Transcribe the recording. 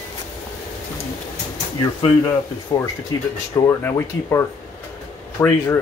your food up as far as to keep it in store. Now we keep our freezer.